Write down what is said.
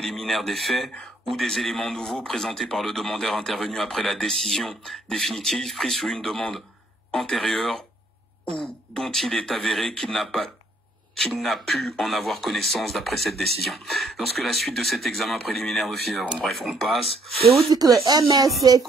Préliminaire des faits ou des éléments nouveaux présentés par le demandeur intervenu après la décision définitive prise sur une demande antérieure ou dont il est avéré qu'il n'a pu en avoir connaissance d'après cette décision. Lorsque la suite de cet examen préliminaire de bon, bref, on passe. Et vous dit que le MRC.